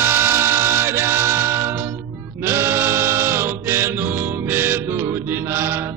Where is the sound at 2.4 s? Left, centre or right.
Right.